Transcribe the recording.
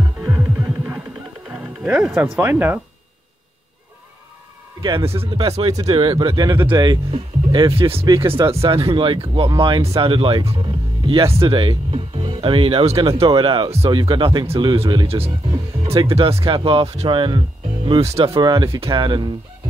Yeah, it sounds fine now. Again, this isn't the best way to do it, but at the end of the day, if your speaker starts sounding like what mine sounded like yesterday, I mean, I was going to throw it out, so you've got nothing to lose really. Just take the dust cap off, try and move stuff around if you can, and